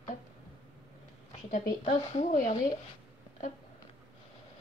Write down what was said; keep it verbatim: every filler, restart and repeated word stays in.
Hop. J'ai tapé un coup, regardez. Hop.